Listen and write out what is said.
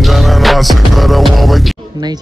नहीं।